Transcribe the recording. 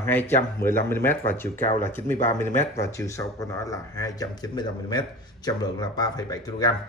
215 mm và chiều cao là 93 mm và chiều sâu của nó là 295 mm, trọng lượng là 3,7 kg.